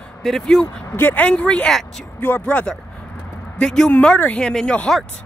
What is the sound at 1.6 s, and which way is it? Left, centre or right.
Speech, centre.